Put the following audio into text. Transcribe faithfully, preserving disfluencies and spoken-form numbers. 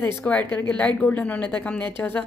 इसको ऐड करके light golden होने तक हमने अच्छा सा।